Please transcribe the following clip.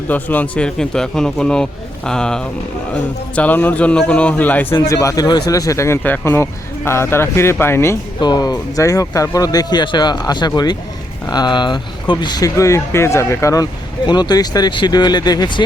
10 লঞ্চের কিন্তু এখনও কোনো চালানোর জন্য কোনো লাইসেন্স যে বাতিল হয়েছিল সেটা কিন্তু এখনও তারা ফিরে পায়নি। তো যাই হোক, তারপরও দেখি, আশা করি খুব শীঘ্রই পেয়ে যাবে, কারণ 29 তারিখ শিডিউলে দেখেছি।